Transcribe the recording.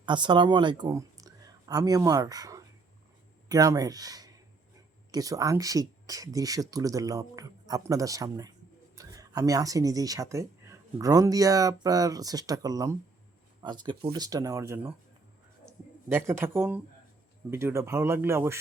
আসসালামু আলাইকুম। আমি আমার গ্রামের কিছু আংশিক দৃশ্য তুলে ধরলাম আপনাদের সামনে। আমি আছি নিজেই সাথে, ড্রোন দিয়ে আপনার চেষ্টা করলাম আজকে ফুটেজটা নেওয়ার জন্য। দেখতে থাকুন, ভিডিওটা ভালো লাগলে অবশ্যই।